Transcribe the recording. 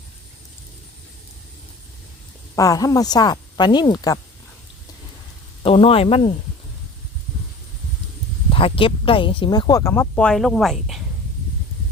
ปลาธรรมชาติปลานิ่นกับ ตัวน้อยมัน ถ้าเก็บได้สิแม่ครัวก็มาปล่อยลงไว้